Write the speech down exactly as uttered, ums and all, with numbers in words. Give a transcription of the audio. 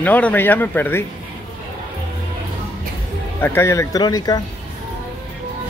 Enorme, ya me perdí. Acá hay electrónica.